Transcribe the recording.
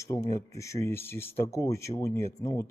Что у меня тут еще есть из такого, чего нет? Ну вот.